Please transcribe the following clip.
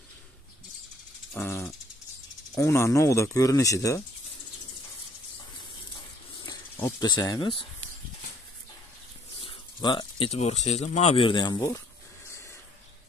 Ona novda ko'rinishida olib tashlaymiz va e'tibor qilsangiz, mana bu yerda ham bor.